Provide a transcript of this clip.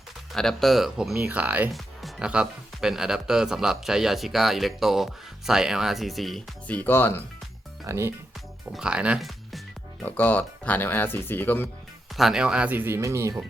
อะแดปเตอร์ผมมีขายนะครับ เป็นอะแดปเตอร์สำหรับใช้Yashica Electro ใส่ LR44 4 ก้อน อันนี้ผมขายนะ แล้วก็ถ่าน LR44 ก็ถ่าน LR44 ไม่มีผม